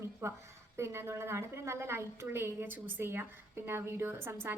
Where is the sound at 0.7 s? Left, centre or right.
Right.